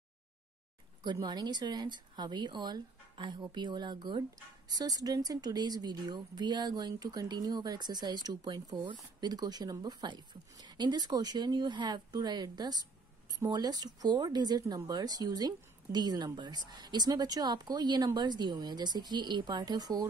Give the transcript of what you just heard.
Good morning students, how are you all? I hope you all are good. So students, in today's video we are going to continue our exercise 2.4 with question number 5. In this question you have to write the smallest 4 digit numbers using these numbers. इसमें बच्चों आपको ये numbers दिए हुए हैं, जैसे कि ए part है 4।